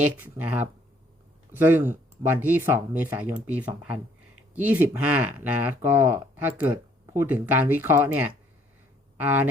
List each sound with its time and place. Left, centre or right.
0.0 s speech: centre